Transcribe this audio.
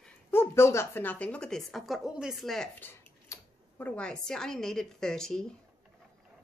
All build up for nothing. Look at this. I've got all this left. What a waste. See, I only needed 30.